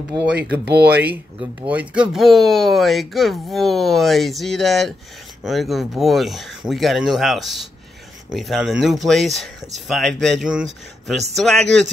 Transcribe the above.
Boy, good boy, good boy, good boy, good boy. See that? Very good boy. We got a new house. We found a new place. It's 5 bedrooms for Swagger.